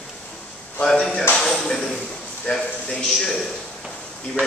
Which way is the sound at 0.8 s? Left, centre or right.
Centre.